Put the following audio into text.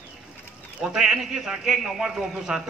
Potrékan niki saking nomor 21.